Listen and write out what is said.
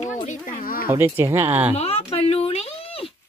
Haus dej txias à.